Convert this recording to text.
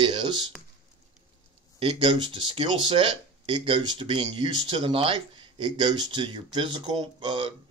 Is it goes to skill set, it goes to being used to the knife, it goes to your physical